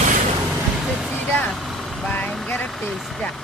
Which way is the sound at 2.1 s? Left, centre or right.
Centre.